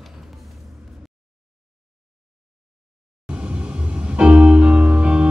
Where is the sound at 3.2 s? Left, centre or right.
Right.